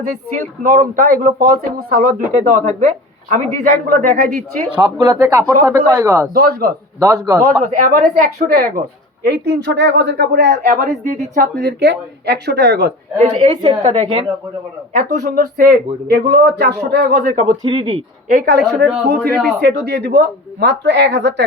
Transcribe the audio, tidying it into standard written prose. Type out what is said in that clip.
যে সিল্ক নরমটা, এগুলো ফলস এবং সালোয়ার দুইটাই দেওয়া থাকবে। আমি ডিজাইন গুলো দেখাই দিচ্ছি। সবগুলোতে কাপড় থাকবে কয় গজ? 10 গজ। 10 গজ। 10 গজ, এভারেজ 100 টাকা গজ। এই 300 টাকা গজের কাপড় এভারেজ দিয়ে দিচ্ছে আপনাদেরকে 100 টাকা গজ। এই যে এই সেটটা দেখেন, এত সুন্দর সেট, এগুলো 400 টাকা গজের কাপড়, 3D। এই কালেকশনের ফুল 3 পিস সেটও দিয়ে দিব মাত্র 1000 টাকা।